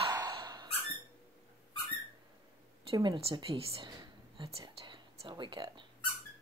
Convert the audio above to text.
2 minutes of peace. That's it. That's all we get.